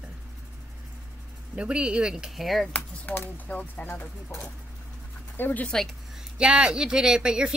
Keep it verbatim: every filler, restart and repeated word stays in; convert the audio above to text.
Nobody even cared that this woman killed ten other people. They were just like, yeah, you did it, but your